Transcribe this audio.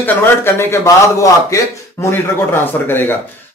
Convert करने के बाद वो आपके मॉनिटर को ट्रांसफर करेगा।